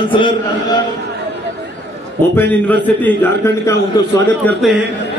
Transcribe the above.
Chancellor open university Jharkhand का उनको स्वागत करते हैं।